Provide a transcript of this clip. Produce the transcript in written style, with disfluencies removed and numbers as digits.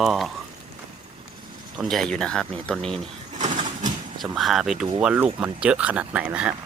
ก็ ต้นใหญ่อยู่นะครับนี่ต้นนี้นี่ จะพาไปดูว่าลูกมันเยอะขนาดไหนนะฮะ